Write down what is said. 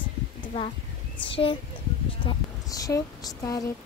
2, 3, 4, 3, 4.